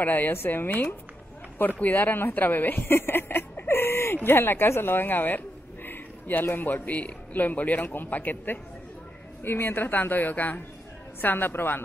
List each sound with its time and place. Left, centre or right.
0.0 s a man's voice: left
9.4 s a woman's voice: left